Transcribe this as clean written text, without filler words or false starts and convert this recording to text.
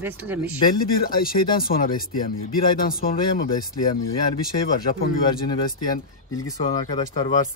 Beslemiş. Belli bir şeyden sonra besleyemiyor. Bir aydan sonraya mı besleyemiyor? Yani bir şey var. Japon güvercini besleyen bilgisi olan arkadaşlar varsa.